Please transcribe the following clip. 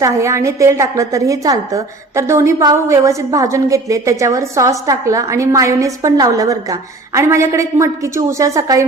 आहे आणि तेल टाकलं तरीही चालतं. तर दोन्ही पाव व्यवस्थित भाजून घेतले, त्याच्यावर सॉस टाकलं आणि मायोनीज पण लावलं बरं का. आणि माझ्याकडे एक मटकीची उसळ सकाळी.